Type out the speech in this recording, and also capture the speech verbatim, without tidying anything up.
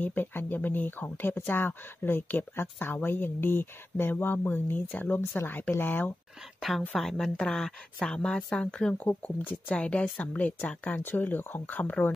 เป็นอัญมณีของเทพเจ้าเลยเก็บรักษาไว้อย่างดีแม้ว่าเมืองนี้จะล่มสลายไปแล้วทางฝ่ายมันตราสามารถสร้างเครื่องควบคุมจิตใจได้สำเร็จจากการช่วยเหลือของคำรณ